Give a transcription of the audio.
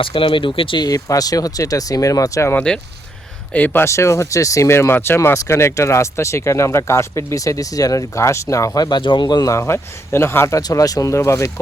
মাঝখানে আমি ঢুকেছি, এই পাশে হচ্ছে এটা সিমের মাচা আমাদের, এই পাশেও হচ্ছে সিমের মাচা, মাঝখানে একটা রাস্তা, সেখানে আমরা কার্পেট বিছাই দিছি যেন ঘাস না হয় বা জঙ্গল না হয়, যেন হাঁটা চলা সুন্দরভাবে।